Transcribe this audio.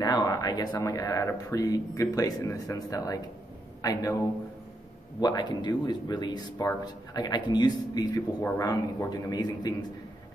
Now, I guess I'm like at a pretty good place in the sense that like I know what I can do is really sparked. I can use these people who are around me who are doing amazing things.